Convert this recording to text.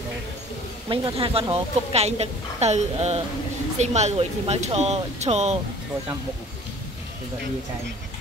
មិញគាត់ថាគាត់រកគប់កែងទៅស៊ីម៉ៅរួចស៊ីម៉ៅឈរឈរ ឈរចាំបុកគឺគាត់និយាយកែង។